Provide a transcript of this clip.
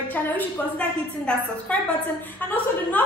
Channel, you should consider hitting that subscribe button, and also do not